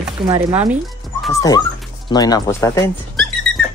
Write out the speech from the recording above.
Cum are mami? Asta e. Noi n-am fost atenți.